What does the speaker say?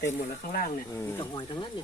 เต็มหมดแล้วข้างล่างเนี่ยมีแต่หอยทั้งนั้นเนี่ย